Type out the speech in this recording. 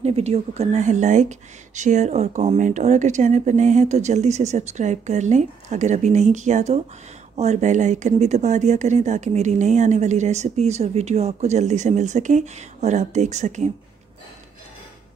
अपने वीडियो को करना है लाइक, शेयर और कमेंट, और अगर चैनल पर नए हैं तो जल्दी से सब्सक्राइब कर लें अगर अभी नहीं किया तो, और बेल आइकन भी दबा दिया करें ताकि मेरी नई आने वाली रेसिपीज़ और वीडियो आपको जल्दी से मिल सकें और आप देख सकें।